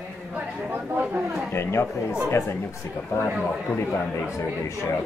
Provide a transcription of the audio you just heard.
Nyakrész, ezen nyugszik a párna, tulipán végződéssel.